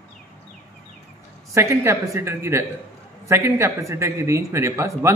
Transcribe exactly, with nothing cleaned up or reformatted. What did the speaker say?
Second capacitor की second capacitor की range मेरे पास।